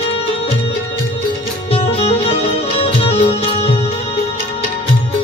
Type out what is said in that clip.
(no speech)